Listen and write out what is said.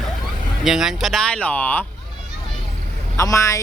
อย่างนั้นก็ได้เหรอ เอาไหม